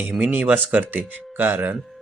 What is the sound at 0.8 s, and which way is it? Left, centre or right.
Speech, right.